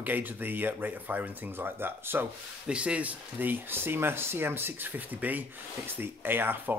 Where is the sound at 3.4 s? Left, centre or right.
Right.